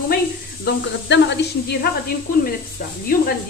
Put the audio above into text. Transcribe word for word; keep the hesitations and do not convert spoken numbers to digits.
يومين، donc غدا ما غاديش نديرها، غادي نكون منفسه. اليوم غندير.